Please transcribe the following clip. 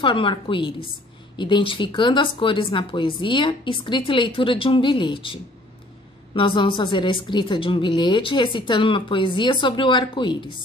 Forma o arco-íris, identificando as cores na poesia, escrita e leitura de um bilhete. Nós vamos fazer a escrita de um bilhete recitando uma poesia sobre o arco-íris.